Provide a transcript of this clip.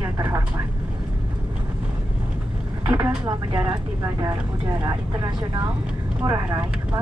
Yang terhormat, kita telah mendarat di Bandar Udara Internasional Ngurah Rai,